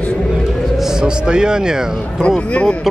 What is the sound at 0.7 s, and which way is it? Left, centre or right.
Speech, centre.